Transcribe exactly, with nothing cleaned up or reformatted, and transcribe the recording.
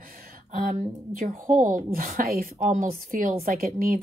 Um, your whole life almost feels like it needs